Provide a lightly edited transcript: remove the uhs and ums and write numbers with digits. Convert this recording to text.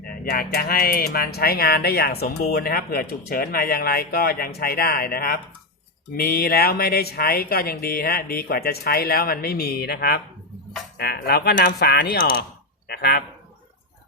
อยากจะให้มันใช้งานได้อย่างสมบูรณ์นะครับเผื่อฉุกเฉินมาอย่างไรก็ยังใช้ได้นะครับ มีแล้วไม่ได้ใช้ก็ยังดีนะดีกว่าจะใช้แล้วมันไม่มีนะครับ เราก็นำฝานี้ออกนะครับ